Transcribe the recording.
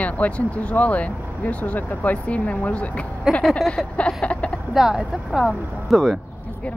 Очень тяжелые. Видишь, уже какой сильный мужик. Да, это правда. Откуда вы? Из.